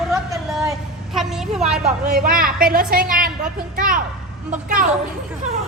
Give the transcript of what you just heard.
รถกันเลยคันนี้พี่วายบอกเลยว่าเป็นรถใช้งานรถเพิ่งเก้ามันเก้า